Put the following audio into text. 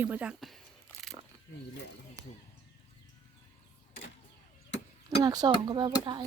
บ่จัก นี่แหละ หนักสองก็ไปบ่ได้